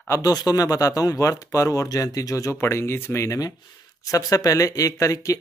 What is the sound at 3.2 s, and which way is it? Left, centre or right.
A man's voice, left.